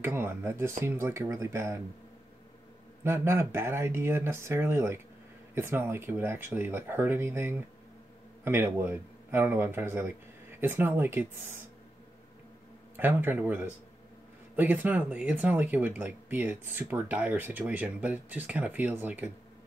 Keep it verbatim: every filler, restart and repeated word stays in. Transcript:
Gone. That just seems like a really bad, not not a bad idea necessarily. Like, it's not like it would actually like hurt anything. I mean, it would. I don't know what I'm trying to say. Like, it's not like it's, how am I trying to word this? Like, it's not, it's not like it would like be a super dire situation, but it just kind of feels like a